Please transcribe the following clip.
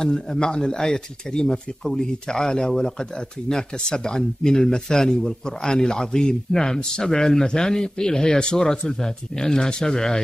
عن معنى الآية الكريمة في قوله تعالى: ولقد آتيناك سبعا من المثاني والقرآن العظيم. نعم، السبع المثاني قيل هي سورة الفاتحة لأنها 7.